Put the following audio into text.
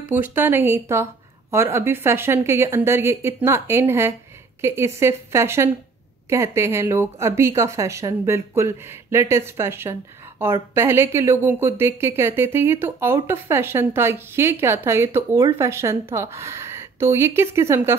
पूछता नहीं था। और अभी फ़ैशन के ये अंदर ये इतना इन है कि इससे फ़ैशन कहते हैं लोग, अभी का फ़ैशन, बिल्कुल लेटेस्ट फ़ैशन। और पहले के लोगों को देख के कहते थे ये तो out of fashion था, ये क्या था, ये तो ओल्ड फैशन था। तो ये किस किस्म का।